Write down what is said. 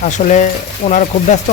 আসলে ওনারা খুব ব্যস্ত।